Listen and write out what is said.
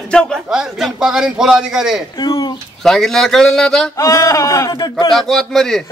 जाऊ का? काय बिन पगारीन फुल अधिकारी सांगितलेलं कळलं ना आता? का टाकू आतमध्ये?